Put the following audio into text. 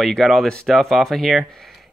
You got all this stuff off of here.